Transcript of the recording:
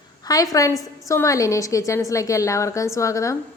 Hi friends, Suma Lineesh കിച്ചൺസിലേക്ക് എല്ലാവർക്കും സ്വാഗതം.